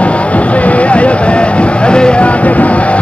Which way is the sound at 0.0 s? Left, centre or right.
Left.